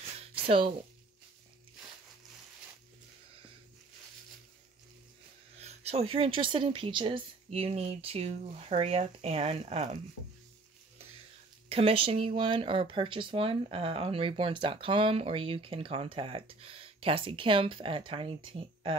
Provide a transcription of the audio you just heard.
So if you're interested in Peaches, you need to hurry up and commission you one or purchase one on reborns.com, or you can contact Cassie Kempf at Tiny